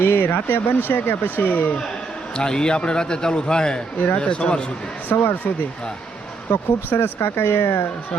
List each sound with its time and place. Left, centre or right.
0.0 s speech: left
2.3 s a man's voice: centre
5.0 s speech: left
6.5 s speech: left